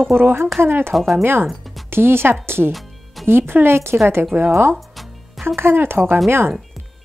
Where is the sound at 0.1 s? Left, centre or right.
Right.